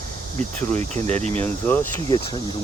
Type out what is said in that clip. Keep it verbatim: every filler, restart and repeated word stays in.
밑으로 이렇게 내리면서 실개천을 이룬.